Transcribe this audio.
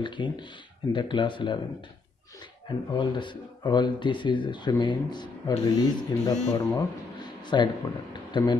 Alkane in the class 11th, and all this is remains or released in the form of side product. The main